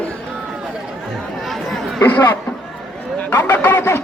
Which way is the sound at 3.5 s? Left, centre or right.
Left.